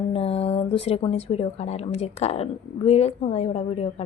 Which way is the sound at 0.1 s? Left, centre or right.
Left.